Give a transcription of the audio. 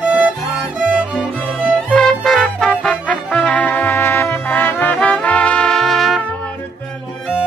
Tanto dolor.